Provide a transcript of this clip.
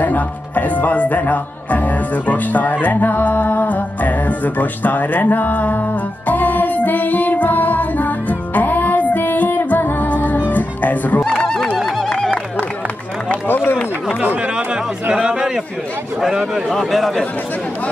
Ez vazdena, ez goştarena, ez goştarena. Ez deyîr vana, ez deyîr vana. Ez Beraber, biz beraber yapıyoruz. Beraber. Ha, beraber.